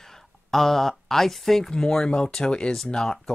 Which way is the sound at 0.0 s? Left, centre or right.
Centre.